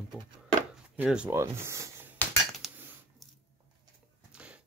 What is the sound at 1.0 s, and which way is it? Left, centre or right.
Speech, centre.